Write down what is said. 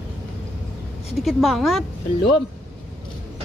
Sedikit banget. Belum.